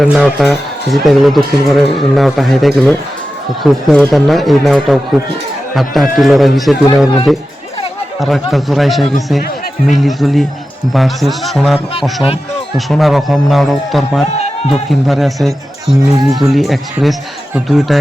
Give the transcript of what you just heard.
নাওটা জিতে গেল, দক্ষিণ পাড়ের নাওটা হাইরে গেল। খুব ব্যবধান না, এই নাওটাও খুব হাড্ডাহাড্ডি লড়াই হয়েছে দুই নাওয়ের মধ্যে। আর একটা জোড়া এসে গেছে মিলিজুলি ভার্সেস সোনার অসম। তো সোনার অসম নাওটা উত্তর পার, দক্ষিণ পারে আছে মিলিজুলি এক্সপ্রেস। তো দুইটা।